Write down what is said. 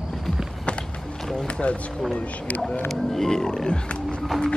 Sunset's cool. You should get that. Yeah.